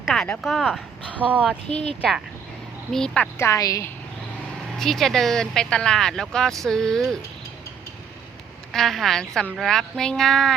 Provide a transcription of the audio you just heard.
อากาศแล้วก็พอที่จะ มีปัจจัย ที่จะเดินไปตลาดแล้วก็ซื้อ อาหารสำรับง่ายๆ